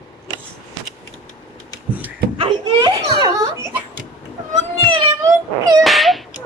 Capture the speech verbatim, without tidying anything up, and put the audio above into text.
Ai ei! Mun.